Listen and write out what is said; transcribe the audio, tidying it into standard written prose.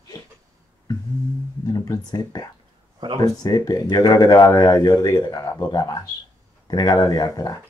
En un principio. Bueno, pues Principio. Yo creo que te va a dar a Jordi que te caga, poca más. Tiene ganas de liártela.